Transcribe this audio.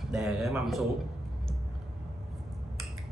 Đè cái mâm xuống.